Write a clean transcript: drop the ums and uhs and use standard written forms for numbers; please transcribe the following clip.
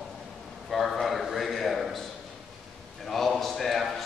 Firefighter Greg Adams, and all the staff,